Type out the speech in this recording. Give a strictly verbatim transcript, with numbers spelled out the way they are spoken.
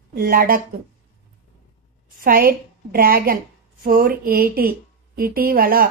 Ladakh. Fire Dragon four eighty ఇటీవల.